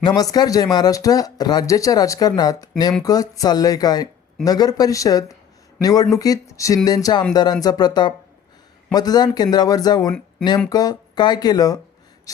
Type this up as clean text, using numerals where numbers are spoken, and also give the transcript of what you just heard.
नमस्कार, जय महाराष्ट्र. राज्याच्या राजकारणात नेमकं चाललंय काय? नगर परिषद निवडणुकीत शिंदेंच्या आमदारांचा प्रताप, मतदान केंद्रावर जाऊन नेमकं काय केलं?